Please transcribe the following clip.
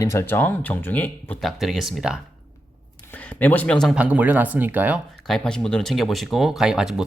알림 설정 정중히 부탁드리겠습니다. 멤버십 영상 방금 올려놨으니까요. 가입하신 분들은 챙겨보시고 가입 아직 못